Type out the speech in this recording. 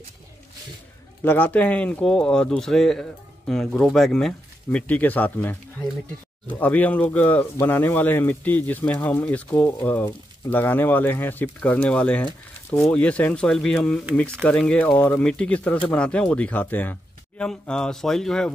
लगाते हैं इनको दूसरे ग्रो बैग में मिट्टी के साथ में। हाँ, ये मिट्टी। तो अभी हम लोग बनाने वाले हैं मिट्टी, जिसमें हम इसको लगाने वाले हैं, शिफ्ट करने वाले हैं। तो ये सैंड सॉइल भी हम मिक्स करेंगे और मिट्टी किस तरह से बनाते हैं वो दिखाते हैं। अभी हम सॉइल जो है।